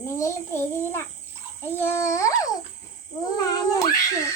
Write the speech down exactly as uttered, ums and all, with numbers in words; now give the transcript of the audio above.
നിങ്ങൾ തരൂല. അയ്യോ.